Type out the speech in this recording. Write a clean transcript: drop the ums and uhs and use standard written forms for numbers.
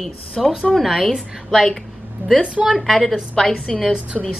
So, so nice. Like, this one added a spiciness to the